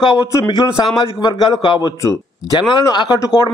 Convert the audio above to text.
కావచ్చు, మిగిలిన సామాజిక వర్గాలు కావచ్చు, జనాలను ఆకట్టుకోవడం.